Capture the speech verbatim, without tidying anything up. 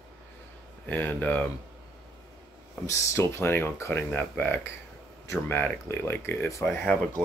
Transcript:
And um, I'm still planning on cutting that back dramatically. Like if I have a